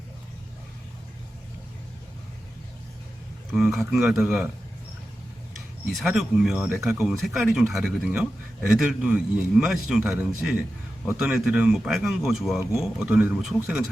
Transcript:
보면 가끔 가다가 이 사료 보면 레칼 거 보면 색깔이 좀 다르거든요. 애들도 이 입맛이 좀 다른지 어떤 애들은 뭐 빨간 거 좋아하고 어떤 애들은 뭐 초록색은